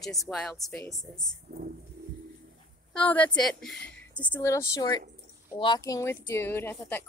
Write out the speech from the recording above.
Just wild spaces. Oh, that's it. Just a little short walking with Dude. I thought that